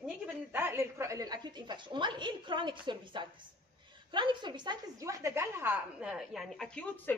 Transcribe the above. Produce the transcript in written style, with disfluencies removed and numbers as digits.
نيجي ده لل acute infection. امال إيه ال chronic cervicitis؟ Chronic cervicitis دي واحدة جالها يعني acute.